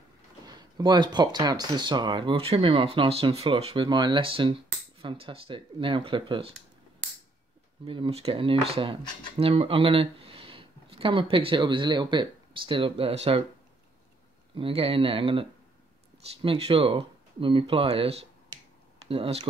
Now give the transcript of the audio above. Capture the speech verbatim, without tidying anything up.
The wire's popped out to the side. We'll trim him off nice and flush with my less than fantastic nail clippers. I really must get a new set. And then I'm gonna, the camera picks it up, there's a little bit still up there, so I'm gonna get in there. I'm gonna just make sure with my pliers that that's good.